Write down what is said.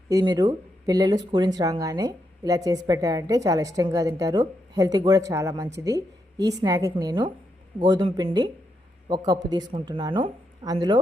ఇది మీరు పిల్లలు స్కూల్ నుంచి రాగానే ఇలా చేసి పెట్టారంటే చాలా ఇష్టంగా తింటారు. హెల్త్కి కూడా చాలా మంచిది. ఈ స్నాక్కి నేను గోధుమ పిండి ఒక కప్పు తీసుకుంటున్నాను. అందులో